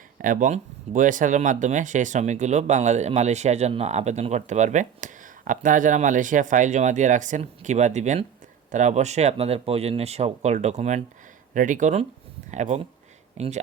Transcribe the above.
এবং বোয়েসেলের মাধ্যমে সেই শ্রমিকগুলো মালয়েশিয়ার জন্য আবেদন করতে পারবে। আপনারা যারা মালয়েশিয়া ফাইল জমা দিয়ে রাখছেন কিংবা দিবেন, তারা অবশ্যই আপনাদের প্রয়োজনীয় সকল ডকুমেন্ট রেডি করুন এবং।